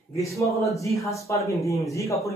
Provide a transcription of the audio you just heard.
গ্ৰীষ্মকালত যি সাজপাৰ পিন্ধিম, যি কাপোৰ।